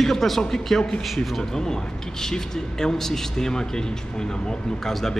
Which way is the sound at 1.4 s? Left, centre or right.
Centre.